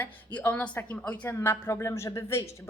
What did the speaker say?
I ono z takim ojcem ma problem, żeby wyjść.